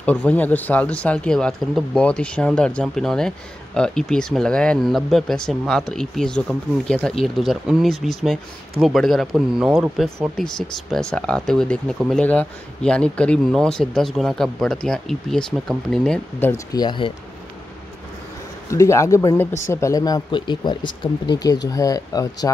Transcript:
और वहीं अगर साल दर साल की बात करें तो बहुत ही शानदार जंप इन्होंने EPS में लगाया है। 90 पैसे मात्र EPS जो कंपनी ने किया था ईयर 2019-20 में, वो बढ़कर आपको 9 रुपये 46 पैसा आते हुए देखने को मिलेगा, यानी करीब 9 से 10 गुना का बढ़त यहाँ EPS में कंपनी ने दर्ज किया है। तो देखिए, आगे बढ़ने से पहले मैं आपको एक बार इस कंपनी के जो है चार्ट।